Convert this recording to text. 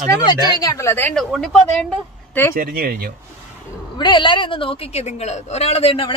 വെച്ച് കഴിഞ്ഞാണ്ടല്ലോ, അതേണ്ട് ഉണ്ണിപ്പ, അതേണ്ട് ചെരിഞ്ഞു കഴിഞ്ഞു. ഇവിടെ എല്ലാരും ഒന്ന് നോക്കിക്കേ നിങ്ങള്. ഒരാള് ദേണ്ട അവിടെ.